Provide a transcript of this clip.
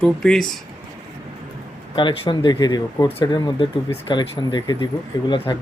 Two piece collection দেখিয়ে দিব। Coat সেটের মধ্যে two piece collection দেখিয়ে দিব। এগুলো থাকবে।